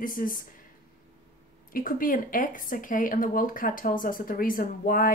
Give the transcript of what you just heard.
It could be an ex, okay? And the World card tells us that the reason why